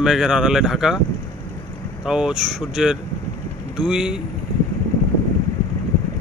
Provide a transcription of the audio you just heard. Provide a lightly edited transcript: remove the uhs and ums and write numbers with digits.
মেঘের আড়ালে ঢাকা, তাও সূর্যের দুই।